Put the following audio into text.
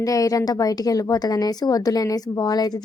Air అంతా బయటికి వెళ్ళిపోతుంది అనేసి వద్దులే అనేసి బాల్ అయితే.